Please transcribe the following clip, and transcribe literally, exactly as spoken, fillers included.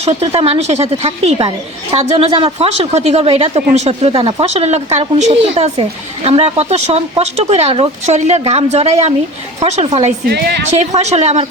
শত্রুতা মানুষের সাথে থাকতেই পারে, তার জন্য যে আমার ফসল ক্ষতি করবে এটা তো কোনো শত্রুতা না। ফসলের লোক কারো কোনো শত্রুতা আছে? আমরা কত শ্রম কষ্ট করে রোগ শরীরের ঘাম জড়াই আমি ফসল ফলাইছি, সেই ফসলে আমার।